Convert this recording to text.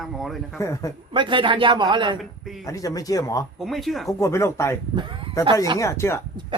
หมอเลยนะครับ ไม่เคยทานยาหมอเลย เป็นปี อันนี้จะไม่เชื่อหมอ ผมไม่เชื่อ เขากลัวเป็นโรคไต แต่ถ้าอย่างเงี้ยเชื่อ